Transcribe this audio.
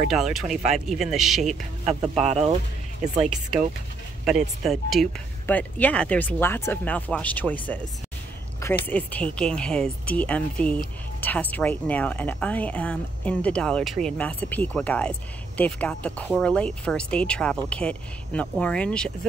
$1.25, even the shape of the bottle is like Scope, but it's the dupe. But yeah, there's lots of mouthwash choices. Chris is taking his DMV test right now, and I am in the Dollar Tree in Massapequa, guys. They've got the Coralite First Aid Travel Kit in the orange, the